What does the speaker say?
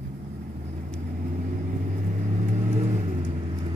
(no speech)